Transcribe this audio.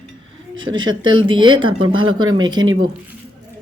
সরিষার তেল দিয়ে তারপর ভালো করে মেখে নিব।